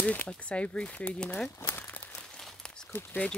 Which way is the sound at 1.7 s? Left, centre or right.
Left.